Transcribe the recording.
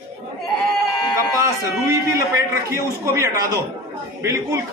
कपास रुई भी लपेट रखी है उसको भी हटा दो बिल्कुल।